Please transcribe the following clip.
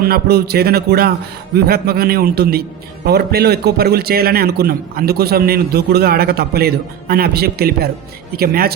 ఉన్నప్పుడు ఛేదన కూడా వ్యూహాత్మకంగానే ఉంటుంది. పవర్ ప్లేలో ఎక్కువ పరుగులు చేయాలని అనుకున్నాం. అందుకోసం నేను దూకుడుగా ఆడక తప్పలేదు అని అభిషేక్ తెలిపారు. ఇక మ్యాచ్.